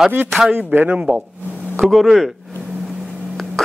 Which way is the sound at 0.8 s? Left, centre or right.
Centre.